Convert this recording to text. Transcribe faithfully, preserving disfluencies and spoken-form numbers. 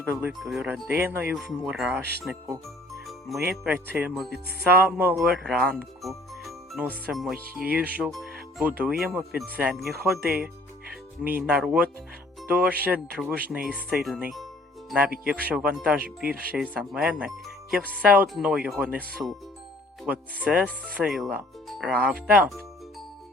Великою родиною в мурашнику. Ми працюємо від самого ранку, носимо їжу, будуємо підземні ходи. Мій народ дуже дружний і сильний. Навіть якщо вантаж більший за мене, я все одно його несу. Оце сила, правда?